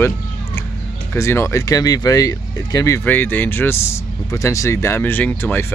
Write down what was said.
It, because you know it can be very dangerous and potentially damaging to my